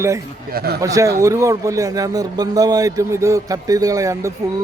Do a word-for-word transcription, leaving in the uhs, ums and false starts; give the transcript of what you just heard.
പക്ഷെ ഒരു കുഴപ്പമില്ല, ഞാൻ നിർബന്ധമായിട്ടും ഇത് കട്ട് ചെയ്ത് കളയാണ്ട് ഫുൾ.